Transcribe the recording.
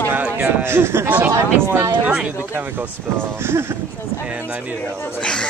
Guys, I'm the one who did the chemical spill, and I need help.